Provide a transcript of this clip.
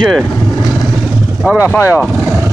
Dobra, fajo.